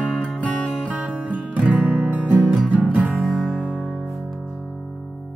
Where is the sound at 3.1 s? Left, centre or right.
Centre.